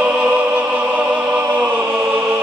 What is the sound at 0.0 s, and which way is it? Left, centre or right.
Music, right.